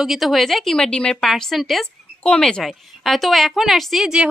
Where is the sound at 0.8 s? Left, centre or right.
Centre.